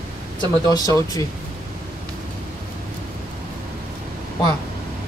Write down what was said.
这么多收据，哇！